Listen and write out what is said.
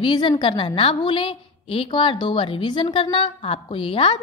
Revision करना ना भूलें, एक बार दो बार रिवीजन करना, आपको ये याद।